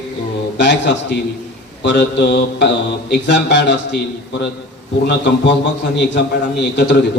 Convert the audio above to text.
Bags असतील, परत exam pad असतील, परत पूर्ण कंपास बॉक्स आणि एक्झाम पॅड आम्ही एकत्र देतो.